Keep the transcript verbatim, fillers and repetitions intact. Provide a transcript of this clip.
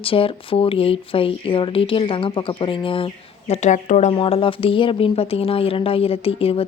Eicher four eight five இதோட detail தாங்க பார்க்க போகிறீங்க. இந்த டிராக்டரோட model of the year அப்படின்னு பார்த்தீங்கன்னா இரண்டாயிரத்தி இருபத்தி.